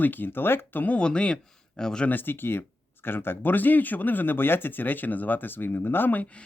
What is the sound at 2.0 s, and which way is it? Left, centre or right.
Speech, left.